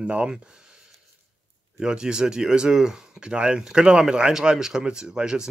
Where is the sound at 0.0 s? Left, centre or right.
Right.